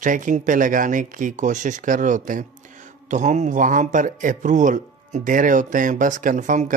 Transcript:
Staking पे लगाने की कोशिश कर रहे होते हैं तो हम वहाँ पर अप्रूवल दे रहे होते हैं, बस कंफर्म।